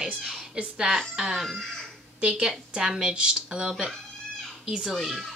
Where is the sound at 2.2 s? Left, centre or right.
Right.